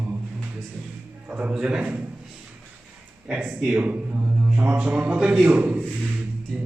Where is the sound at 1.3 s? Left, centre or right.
Right.